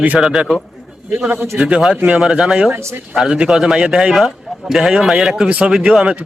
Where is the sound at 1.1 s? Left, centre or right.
Right.